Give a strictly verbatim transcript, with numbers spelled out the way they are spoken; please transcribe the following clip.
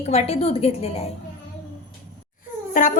एक वाटी दूध घेतलेले आहे. तर आपण.